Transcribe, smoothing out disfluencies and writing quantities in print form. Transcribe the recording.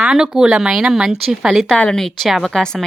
సానుకూలమైన మంచి ఫలితాలను ఇచ్చే అవకాశం.